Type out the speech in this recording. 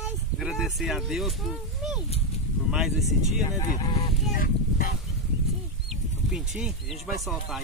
Agradecer a Deus por mais esse dia, né, Vitor? O pintinho, a gente vai soltar.